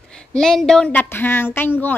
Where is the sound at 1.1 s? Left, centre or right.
Left.